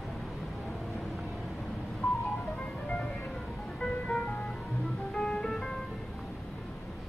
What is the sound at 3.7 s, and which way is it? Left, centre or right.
Music, centre.